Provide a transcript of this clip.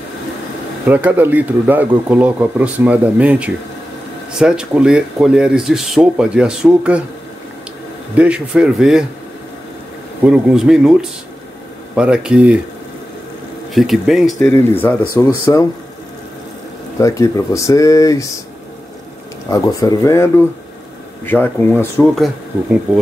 Para cada litro d'água eu coloco aproximadamente 7 colheres de sopa de açúcar. Deixo ferver por alguns minutos para que fique bem esterilizada a solução. Tá aqui para vocês. Água fervendo, já com o açúcar, o composto.